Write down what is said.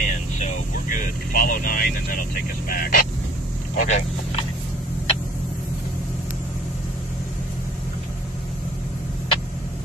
So we're good. Follow 9, and that'll take us back. Okay.